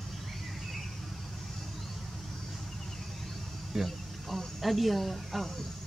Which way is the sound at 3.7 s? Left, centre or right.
Centre.